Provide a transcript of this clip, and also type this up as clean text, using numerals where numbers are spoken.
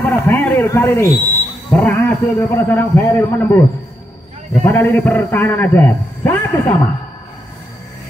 Pada Feril kali ini berhasil daripada seorang Feril menembus kepada lini pertahanan Aceh. 1-1.